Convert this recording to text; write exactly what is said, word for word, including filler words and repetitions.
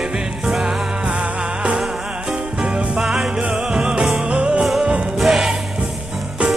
Been tried in a fire.